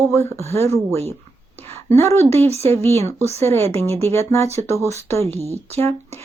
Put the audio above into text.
Героїв. Народився він у середині XIX століття.